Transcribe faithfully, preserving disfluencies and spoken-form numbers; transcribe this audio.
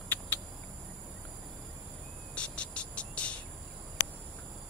(no speech)